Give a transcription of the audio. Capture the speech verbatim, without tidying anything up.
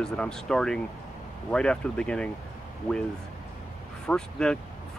Is that I'm starting right after the beginning with first the